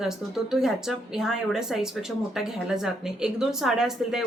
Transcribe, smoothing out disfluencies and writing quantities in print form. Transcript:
असतो, तो तो ह्या एवढ्या साईजपेक्षा मोठा घ्यायला जात नाही. एक दोन साड्या असतील त्या.